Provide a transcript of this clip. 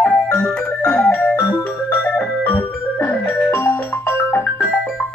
(no speech)